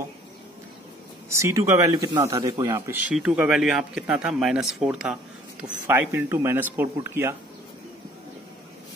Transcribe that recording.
C2 का value कितना था, देखो यहाँ पे C2 का वैल्यू यहाँ पे कितना था, -4 था, तो 5 into -4 put किया।